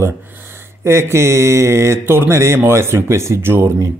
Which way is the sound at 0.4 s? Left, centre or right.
Right.